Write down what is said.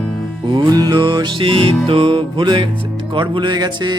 উল্লসিত। ভুল হয়ে গেছে, কর ভুল হয়ে গেছে।